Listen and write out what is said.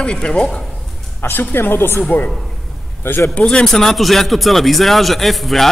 Prvý prvok a šupnem ho do súboru. Takže pozriem sa na to, že jak to celé vyzerá, že f write.